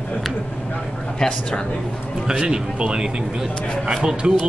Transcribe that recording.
Pass the turn. I didn't even pull anything good. I pulled two.